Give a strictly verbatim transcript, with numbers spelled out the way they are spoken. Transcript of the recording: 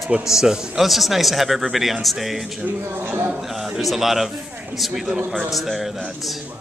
What's uh... Oh, it's just nice to have everybody on stage, and, and uh, there's a lot of sweet little parts there that.